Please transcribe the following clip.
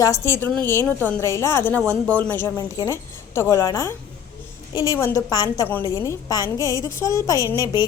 ಜಾಸ್ತಿ ಇದ್ರೂ ಏನೂ ತೊಂದರೆ ಇಲ್ಲ. ಅದನ್ನು ಒಂದು ಬೌಲ್ ಮೆಷರ್ಮೆಂಟ್ಗೆ ತೊಗೊಳ್ಳೋಣ. ಇಲ್ಲಿ ಒಂದು ಪ್ಯಾನ್ ತೊಗೊಂಡಿದ್ದೀನಿ. ಪ್ಯಾನ್ಗೆ ಇದಕ್ಕೆ ಸ್ವಲ್ಪ ಎಣ್ಣೆ.